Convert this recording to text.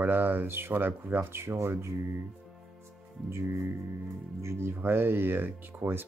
Voilà sur la couverture du livret et qui correspond.